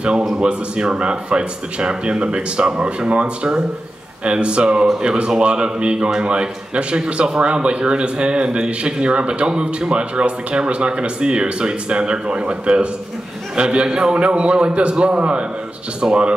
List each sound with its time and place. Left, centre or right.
0.4 s a man's voice: centre